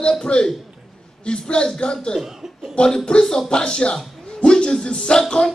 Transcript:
Prayed. His prayer is granted. But the prince of Persia, which is the second